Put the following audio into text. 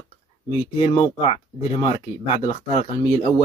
200 موقع دنماركي بعد الاختراق المية الأول.